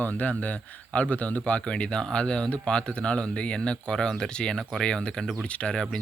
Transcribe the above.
வந்து அந்த ஆல்பத்தை வந்து பார்க்க வேண்டியதான். அதை வந்து பார்த்ததுனால வந்து என்ன குறை வந்துருச்சு, என்ன குறைய வந்து கண்டுபிடிச்சிட்டாரு அப்படின்னு.